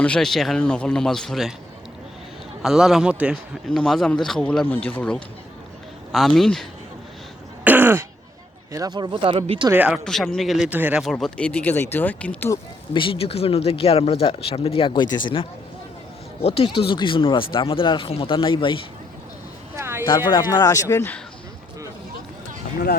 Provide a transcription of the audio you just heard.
মানুষ এসে এখানে নফল নামাজ পড়ে। আল্লাহর রহমতে নামাজ আমাদের কবুল আর মঞ্জুর করুক, আমিন। হেরা পর্বত আরও ভিতরে, আর একটু সামনে গেলেই তো হেরা পর্বত, এইদিকে যাইতে হয়, কিন্তু বেশি ঝুঁকিপূর্ণ দিকে আর আমরা সামনের দিকে আগাইতেছি না, অতিরিক্ত ঝুঁকিপূর্ণ রাস্তা, আমাদের আর ক্ষমতা নাই ভাই। তারপরে আপনারা আসবেন, আপনারা।